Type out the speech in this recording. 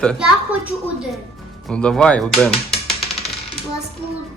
Я хочу один. Ну давай, один. Будь ласка.